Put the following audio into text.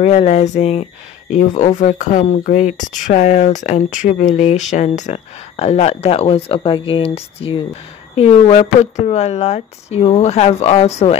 Realizing you've overcome great trials and tribulations, a lot that was up against you. You were put through a lot. You have also